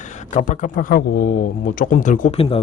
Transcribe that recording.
깜빡깜빡하고 뭐 조금 덜 꼽힌다.